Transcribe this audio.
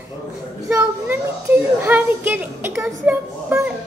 So let me tell you how to get it. It goes up.